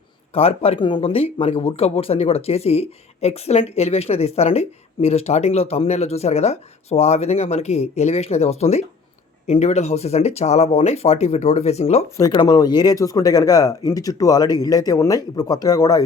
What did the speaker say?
Car parking ఉంటుంది. మనకి would cupboards అన్ని కూడా చేసి ఎక్సలెంట్ ఎలివేషన్ అయితే ఇస్తారండి. మీరు స్టార్టింగ్లో తమ్నేల్లో చూశారు కదా, సో ఆ విధంగా మనకి ఎలివేషన్ అయితే వస్తుంది. ఇండివిజువల్ హౌసెస్ అండి, చాలా బాగున్నాయి. 40 ఫీట్ రోడ్డు ఫేసింగ్లో. సో ఇక్కడ మనం ఏరియా చూసుకుంటే కనుక ఇంటి చుట్టూ ఆల్రెడీ ఇళ్ళు అయితే ఉన్నాయి. ఇప్పుడు కొత్తగా కూడా.